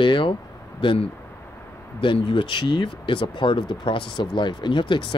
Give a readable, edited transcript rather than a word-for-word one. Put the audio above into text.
Fail than you achieve is a part of the process of life. And you have to accept.